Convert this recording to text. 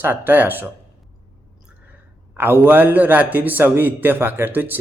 7টায় আসো। আউয়াল রাতিব সাউই ইত্তেফাক অর্থ।